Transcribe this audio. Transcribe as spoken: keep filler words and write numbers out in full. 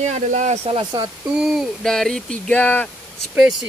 Ini adalah salah satu dari tiga spesies.